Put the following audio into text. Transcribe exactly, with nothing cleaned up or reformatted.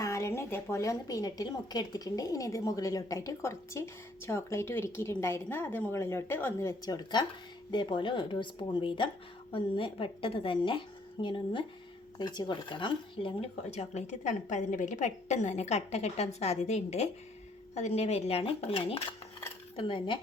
നാലെണ്ണം ഇതേപോലെ ഒന്ന് പീനട്ടിൽ മുക്കിയെടുത്തിട്ടുണ്ട്. ഇനി ഇത് മുകളിലോട്ടായിട്ട് കുറച്ച് ചോക്ലേറ്റ് ഉരുക്കിയിട്ടുണ്ടായിരുന്നു, അത് മുകളിലോട്ട് ഒന്ന് വെച്ച് കൊടുക്കാം. ഇതേപോലെ ഒരു സ്പൂൺ വീതം ഒന്ന് പെട്ടെന്ന് തന്നെ ഇങ്ങനെ ഒന്ന് ഒഴിച്ച് കൊടുക്കണം. ഇല്ലെങ്കിൽ ചോക്ലേറ്റ് തണുപ്പായതിന്റെ പേരിൽ പെട്ടെന്ന് തന്നെ കട്ട കെട്ടാൻ സാധ്യതയുണ്ട്. അതിന്റെ പേരിലാണ് ഇപ്പോൾ ഞാൻ പെട്ടെന്ന് തന്നെ.